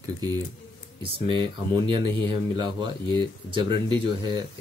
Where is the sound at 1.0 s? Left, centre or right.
Right.